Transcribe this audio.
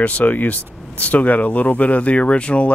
So you still got a little bit of the original.